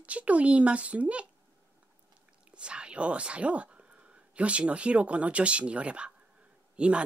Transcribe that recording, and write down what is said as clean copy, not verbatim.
ちと言いますね。さようさよう。吉野弘子の女子によれば、今。